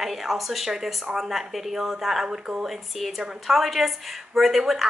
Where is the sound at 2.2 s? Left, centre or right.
Centre.